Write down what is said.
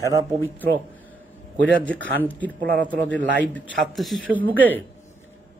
হেরা পবিত্র কইরা যে খানকির পোলারা তোরা যে লাইভ ছাড়তেছিস ফেসবুকে।